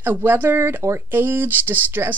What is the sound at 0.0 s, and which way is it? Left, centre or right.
Speech, right.